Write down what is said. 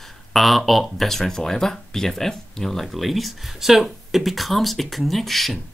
Or best friend forever, BFF, you know, like the ladies. So it becomes a connection.